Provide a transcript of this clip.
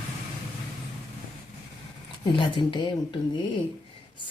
ఇలా తింటే ఉంటుంది.